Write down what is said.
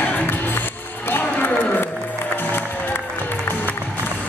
Garner.